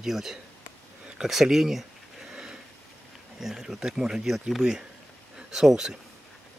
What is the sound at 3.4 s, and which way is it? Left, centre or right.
Speech, centre.